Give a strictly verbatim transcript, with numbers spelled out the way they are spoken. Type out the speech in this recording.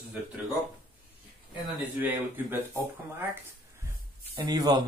Er terug op. En dan is u eigenlijk uw bed opgemaakt. In ieder geval.